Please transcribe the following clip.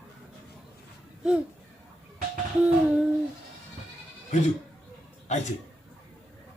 হুজুর আইছে।